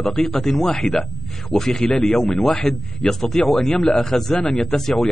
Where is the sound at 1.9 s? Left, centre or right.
Left.